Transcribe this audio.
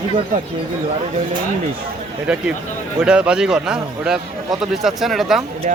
পাখি এগুলো, আর এটা হলো ইংলিশ। এটা কি ওইটা বাজিগর না? ওটা কত পিস চাচ্ছেন এটার দাম? এটা।